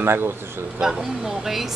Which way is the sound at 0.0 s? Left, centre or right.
Right.